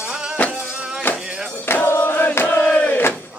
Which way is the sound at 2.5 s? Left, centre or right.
Left.